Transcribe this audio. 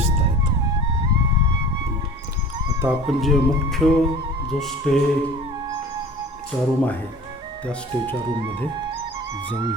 दिसत आहेत. आता आपण जे मुख्य जो स्टेचा रूम आहे, त्या स्टेच्या रूममध्ये जाऊया.